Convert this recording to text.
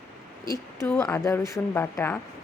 একটু আদা রসুন বাটা।